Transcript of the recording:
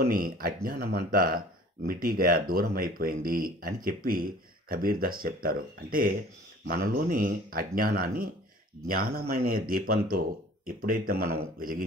అజ్ఞానమంతా మిటిగా దూరం అయిపోయింది అని చెప్పి కబీర్ దాస్ చెప్తారు. అంటే మనలోని అజ్ఞానాన్ని జ్ఞానమనే దీపంతో ఎప్పుడైతే మనం